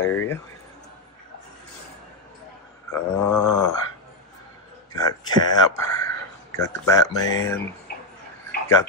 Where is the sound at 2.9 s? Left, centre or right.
Centre.